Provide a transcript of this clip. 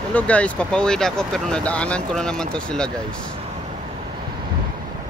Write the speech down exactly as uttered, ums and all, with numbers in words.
Hello guys, papauwi na ako pero nadaanan ko na naman to sila guys.